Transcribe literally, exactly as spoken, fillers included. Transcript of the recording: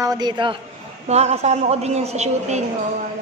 Ako dito. Makakasama ko din yan sa shooting. Oh,